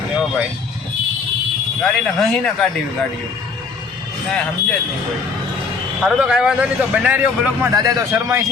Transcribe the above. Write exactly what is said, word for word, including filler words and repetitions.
લ્યો ભાઈ, ગાડીને ઘહીને કાઢી ગાડીઓ, કાંઈ સમજે જ નહીં કોઈ. સારું, તો કાંઈ વાંધો નહીં, તો બનાવી રહ્યો બ્લોગમાં. દાદા તો શરમાય છે.